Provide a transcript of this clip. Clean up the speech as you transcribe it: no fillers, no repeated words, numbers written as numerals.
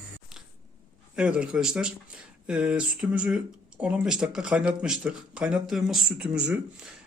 Evet arkadaşlar, sütümüzü 10-15 dakika kaynatmıştık. Kaynattığımız sütümüzü